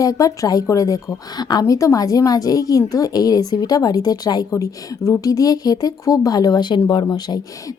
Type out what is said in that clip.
একবার ট্রাই করে দেখো। আমি তো মাঝে মাঝেই কিন্তু এই রেসিপিটা বাড়িতে ট্রাই করি। রুটি দিয়ে খেতে খুব ভালোবাসেন বরমশাই।